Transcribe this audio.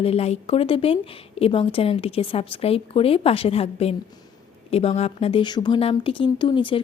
Like করে দেবেন এবং চ্যানেলটিকে সাবস্ক্রাইব করে পাশে থাকবেন। এবং আপনাদের শুভ নামটি কিন্তু নিচের